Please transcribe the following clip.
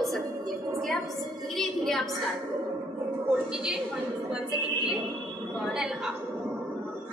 हो सकती है, इसलिए आप धीरे धीरे आप स्टार्ट करो। होल्ड कीजिए 1 सेकेंड के लिए, then up.